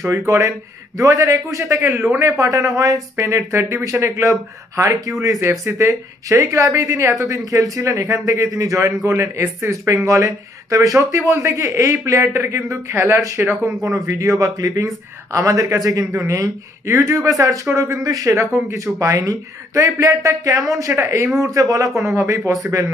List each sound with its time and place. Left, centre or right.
0.9 s a woman's voice: right
13.8 s a woman's voice: right
21.4 s a woman's voice: right